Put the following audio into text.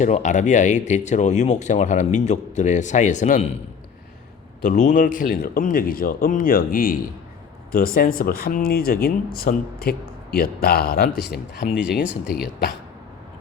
아라비아의 대체로 유목생활하는 민족들의 사이에서는 the lunar calendar, 음력이죠. 음력이 the sensible, 합리적인 선택이었다라는 뜻이 됩니다. 합리적인 선택이었다.